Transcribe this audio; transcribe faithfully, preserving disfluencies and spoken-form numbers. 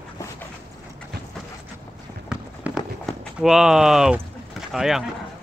Wow! Sayang.